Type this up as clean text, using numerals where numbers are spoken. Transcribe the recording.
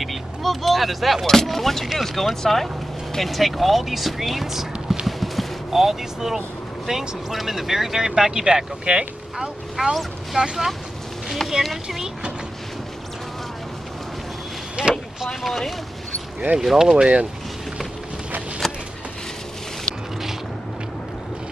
How does that work? So what you do is go inside and take all these screens, all these little things, and put them in the very, very backy back, okay? Out, Joshua, can you hand them to me? Yeah, you can climb on in. Yeah, get all the way in.